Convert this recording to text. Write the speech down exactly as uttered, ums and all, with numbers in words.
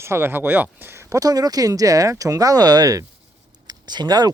수확을 하고요. 보통 이렇게 이제 종강을 생강을.